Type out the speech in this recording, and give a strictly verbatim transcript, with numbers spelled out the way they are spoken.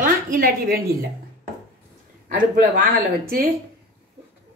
இல்லாட்டி வேண்டியில்லை. அடுப்பில் வானலை வச்சு.